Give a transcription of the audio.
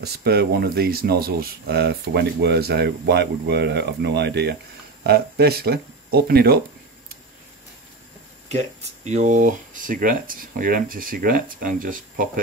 A spare one of these nozzles for when it wears out. Why it would wear out, I've no idea. Basically, open it up, get your cigarette or your empty cigarette and just pop